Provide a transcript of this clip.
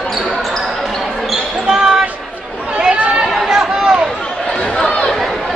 Come on. Caitlin, to the hole.